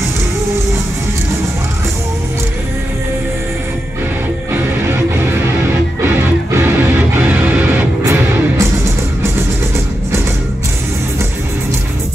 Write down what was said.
(no speech)